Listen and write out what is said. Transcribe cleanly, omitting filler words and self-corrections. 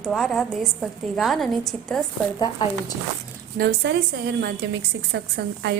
દ્વારા દેશભક્તિ ગાન અને ચિત્ર સ્પર્ધા આયોજિત. નવસારી શહેર માધ્યમિક શિક્ષક સંઘ.